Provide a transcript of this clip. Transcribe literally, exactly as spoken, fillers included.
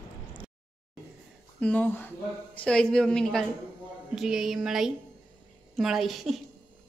मो so guys भी mummy निकाल रही है ये मलाई मलाई।